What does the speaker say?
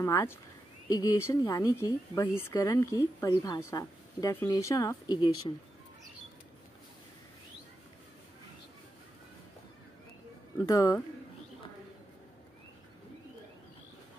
आज इगेशन यानी कि बहिष्करण की परिभाषा, definition of egation. The